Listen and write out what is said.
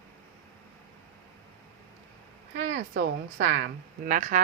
523นะคะ